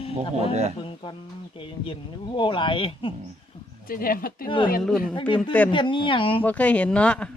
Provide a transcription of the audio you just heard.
บ่ฮู้เด้ เบิ่งก่อน ใจเย็นๆ โว้หลาย เจ๊แดงมาตื่น ลุ้น เต้น ลุ้น ตื่นเต้น ตื่นเต้นนี่หยัง บ่เคยเห็นเนาะ